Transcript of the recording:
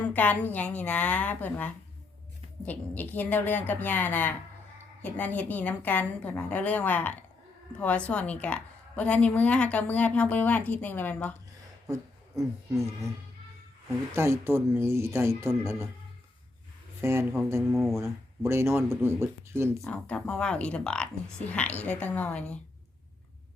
ำกันอิหยังนี่นะเพิ่นว่า อยากเห็นดาวเรืองกับย่าน่ะ เฮ็ดนั่นเฮ็ดนี่นำกันเพิ่นว่าดาวเรืองว่า เพราะว่าช่วงนี้ก็บ่ทันได้เมือหากะเมือเฮาบ่ได้ว่าอาทิตย์หนึงแล้วแม่นบ่ อืมแม่นนะ เอาตาอีต้นอีตาอีต้นอันน่ะ แฟนของแตงโมนะบ่ได้นอนเบิดมื้อเบิดคืน เอากลับมาเว้าอีละบาดนี่สิไหายเลยตั้งน้อยนี่